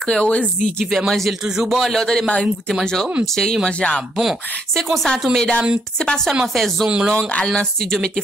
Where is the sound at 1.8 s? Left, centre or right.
Centre.